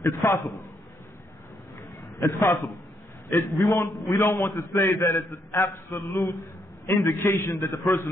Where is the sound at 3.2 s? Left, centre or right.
Left.